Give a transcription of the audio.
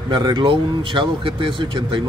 Me arregló un Shadow GTS 89.